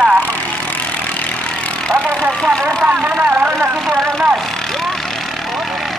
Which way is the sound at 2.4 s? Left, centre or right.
Centre.